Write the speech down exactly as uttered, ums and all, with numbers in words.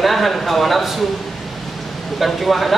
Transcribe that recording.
Menahan hawa nafsu, bukan cuma.